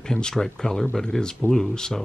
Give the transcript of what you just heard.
Pinstripe color, but it is blue, so.